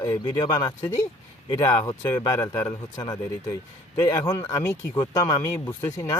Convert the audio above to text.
Video বানাচ্ছে দি, এটা হচ্ছে ভাইরাল টাইরাল হচ্ছে না দেরি। তো এখন আমি কি করতাম আমি বুঝতেছি না।